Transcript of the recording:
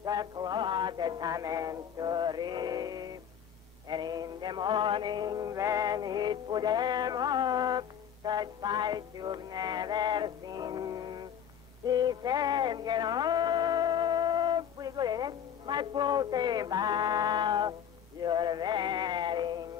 The cloth that I meant to rip. And in the morning when he put them up, such sight you've never seen. He said, "Get up, pretty good, ain't it? My poor about you're wearing."